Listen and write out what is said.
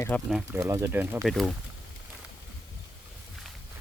ครับนะ เดี๋ยวเราจะเดินเข้าไปดู